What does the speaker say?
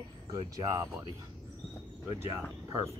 Good job, buddy. Good job. Perfect.